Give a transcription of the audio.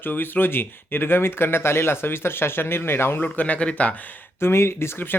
24 रोजी निर्गमित करण्यात आलेला सविस्तर शासन निर्णय डाउनलोड करण्याकरिता तुम्ही डिस्क्रिप्शन.